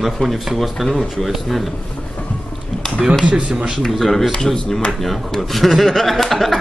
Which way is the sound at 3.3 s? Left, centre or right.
Right.